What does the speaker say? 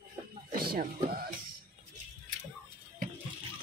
शाबाश।